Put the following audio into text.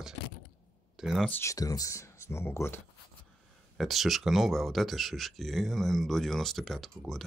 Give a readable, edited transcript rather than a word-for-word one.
13-14, снова год. Эта шишка новая, а вот эта шишки, и, наверное, до 95-го года.